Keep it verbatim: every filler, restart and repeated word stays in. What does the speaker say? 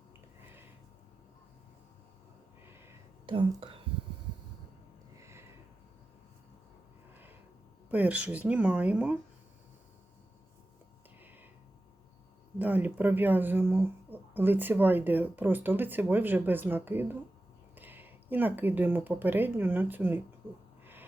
Так, першу знімаємо, далі пров'язуємо, лицева йде просто лицевою, вже без накиду, і накидуємо попередню на цю нитку.